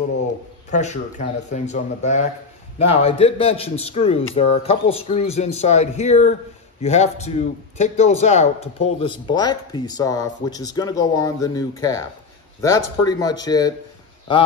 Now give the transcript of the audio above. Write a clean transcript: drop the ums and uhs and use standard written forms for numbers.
Little pressure kind of things on the back. Now, I did mention screws. There are a couple screws inside here. You have to take those out to pull this black piece off, which is going to go on the new cap. That's pretty much it.